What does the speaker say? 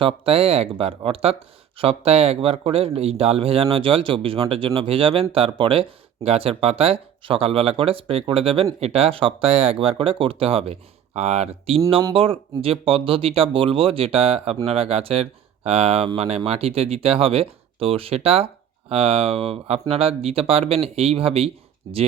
সপ্তাহে একবার, অর্থাৎ সপ্তাহে একবার করে এই ডাল ভেজানো জল 24 ঘন্টার জন্য ভেজাবেন, তারপরে গাছের পাতায় সকালবেলা করে স্প্রে করে দেবেন। এটা সপ্তাহে একবার করে করতে হবে। আর 3 নম্বর যে পদ্ধতিটা বলবো, যেটা আপনারা গাছের মানে মাটিতে দিতে হবে, তো সেটা আপনারা দিতে পারবেন এইভাবেই যে।